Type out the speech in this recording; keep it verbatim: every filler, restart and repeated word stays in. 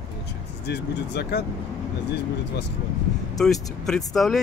Получается. Здесь будет закат, а здесь будет восход. То есть представление.